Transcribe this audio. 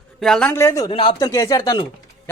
నువ్వు వెళ్ళడానికి లేదు, నేను ఆపుతాను, కేసు పెడతాను నువ్వు.